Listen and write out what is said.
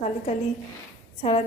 কালি কালি সারা।